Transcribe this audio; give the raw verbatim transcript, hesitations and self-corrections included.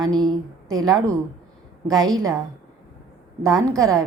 आणि ते लाडू गाईला दान करावे.